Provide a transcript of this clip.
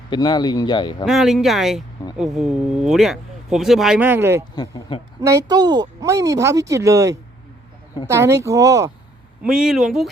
เป็นหน้าลิงใหญ่ครับ หน้าลิงใหญ่ โอ้โหเนี่ย ผมเซอร์ไพรส์มากเลย ในตู้ไม่มีพระพิจิตรเลย แต่ในคอมีหลวงพ่อ